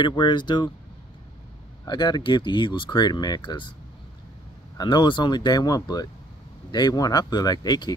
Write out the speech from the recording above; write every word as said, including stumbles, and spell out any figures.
Where it's due. I gotta give the Eagles credit, man, because I know it's only day one, but day one, I feel like they kicked.